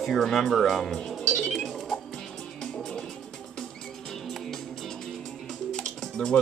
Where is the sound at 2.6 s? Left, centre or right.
Centre.